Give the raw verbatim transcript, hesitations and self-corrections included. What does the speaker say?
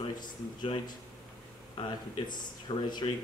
Arthritis in the joint. Uh, it's hereditary.